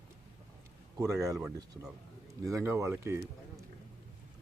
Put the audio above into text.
కూరగాయలు పండిస్తున్నారు. నిజంగా వాళ్ళకి.